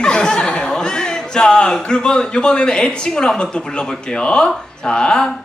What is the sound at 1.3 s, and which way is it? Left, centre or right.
A man's voice, centre.